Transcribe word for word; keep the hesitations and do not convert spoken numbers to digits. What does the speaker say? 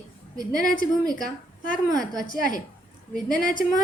विज्ञानाची भूमिका फार महत्त्वाची आहे. विज्ञानाचे महत्त्व.